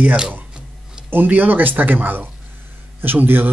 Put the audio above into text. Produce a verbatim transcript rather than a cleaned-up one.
Un diodo que está quemado. Es un diodo.